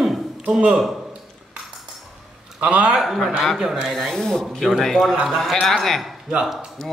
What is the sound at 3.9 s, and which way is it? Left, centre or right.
A man's voice, centre.